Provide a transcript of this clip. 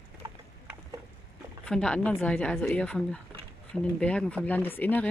Von der anderen Seite, also eher von den Bergen, vom Landesinneren.